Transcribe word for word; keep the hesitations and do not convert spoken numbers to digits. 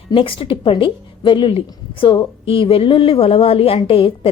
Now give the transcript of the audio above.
Next tip అండి, వెల్లుల్లి. So ఈ వెల్లుల్లి వలవాలి అంటే.